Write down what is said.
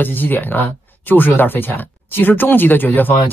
机器点呢，就是有点费钱。其实终极的解决方案。